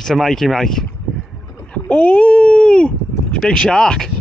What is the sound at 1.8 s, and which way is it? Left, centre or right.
Speech, left.